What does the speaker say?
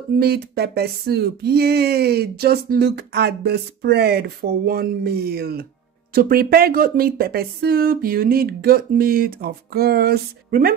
Meat pepper soup. Yay! Just look at the spread for one meal. To prepare goat meat pepper soup, you need goat meat, of course. Remember